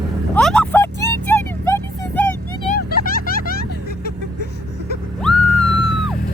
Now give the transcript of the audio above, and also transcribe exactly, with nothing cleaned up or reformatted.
Ama fakir canım, ben ise zenginim.